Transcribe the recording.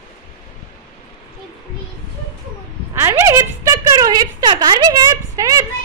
RV हिप्स तक करो, हिप्स तक। आरवी हिप्स, हिप्स।